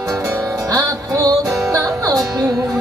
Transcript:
I pulled my harpoon.